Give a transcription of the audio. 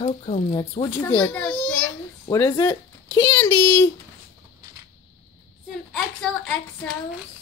Cocoa mix. What'd you get? Some of those things. What is it? Candy! Some XOXOs.